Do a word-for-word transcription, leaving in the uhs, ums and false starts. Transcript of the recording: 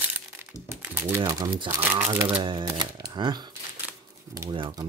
冇理由咁渣嘅咩嚇？冇理由咁。